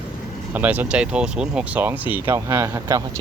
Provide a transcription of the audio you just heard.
ท่านใดสนใจโทร 0624955957